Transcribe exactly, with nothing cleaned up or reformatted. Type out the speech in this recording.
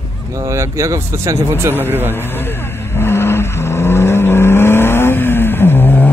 No, ja, ja go specjalnie włączyłem nagrywanie.